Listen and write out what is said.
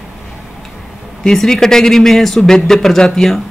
तीसरी कैटेगरी में है सुभेद्य प्रजातियां।